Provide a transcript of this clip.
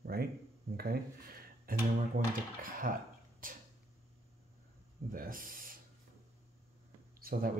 Right? Okay. And then we're going to cut this so that we